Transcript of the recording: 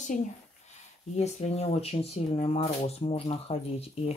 Осень, если не очень сильный мороз, можно ходить и